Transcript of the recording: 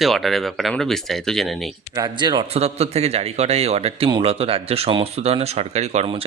এই অর্ডারের ব্যাপারে আমরা বিস্তারিত জেনে নিই। রাজ্যের অর্থ দপ্তর থেকে জারি করা এই অর্ডারটি মূলত রাজ্যের সমস্ত ধরনের সরকারি কর্মচারী।